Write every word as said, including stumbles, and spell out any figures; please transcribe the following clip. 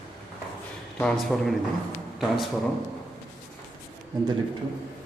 Transformer ఇది, transformer ఎంత lift.